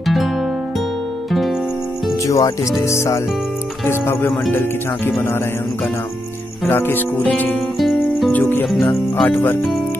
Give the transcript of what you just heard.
जो आर्टिस्ट इस साल इस भव्य मंडल की झांकी बना रहे हैं उनका नाम राकेश कोरी जी है, जो कि अपना आर्ट वर्क।